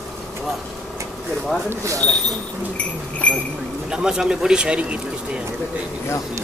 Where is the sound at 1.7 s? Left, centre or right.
Right.